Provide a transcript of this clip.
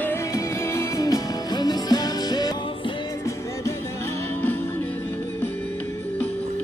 When they stop, says, baby, they're on anyway.